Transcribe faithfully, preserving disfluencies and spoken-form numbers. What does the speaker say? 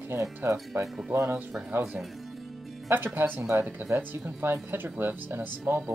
Volcanic tuff by Pueblanos for housing. After passing by the cavettes, you can find petroglyphs and a small